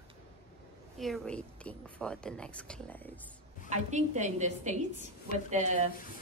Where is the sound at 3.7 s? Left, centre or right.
Right.